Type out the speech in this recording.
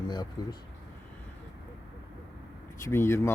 Yapıyoruz. 2026.